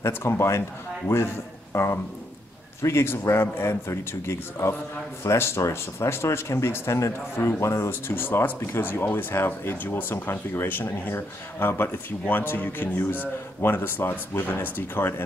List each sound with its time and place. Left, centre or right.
0.0 s a man's voice: left
8.1 s speech: left